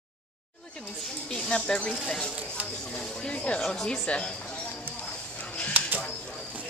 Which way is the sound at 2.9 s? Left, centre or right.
Centre.